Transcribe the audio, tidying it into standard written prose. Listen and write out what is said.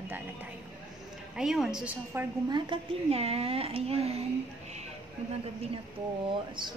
Handa na tayo. Ayun, so far gumagabi na. Ayan. Gumagabi na po. So,